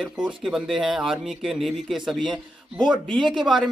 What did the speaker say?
Air force के बंदे हैं, आर्मी के, नेवी के सभी हैं, वो डीए के बारे में।